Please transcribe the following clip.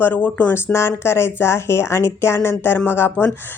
उठून स्नान करायचं आहे आणि त्यानंतर मग आपण.